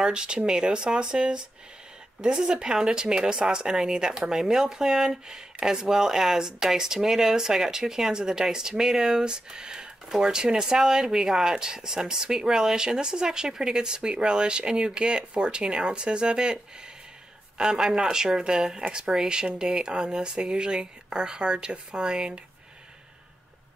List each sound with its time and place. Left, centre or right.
0.0 s speech: right
17.6 s speech: centre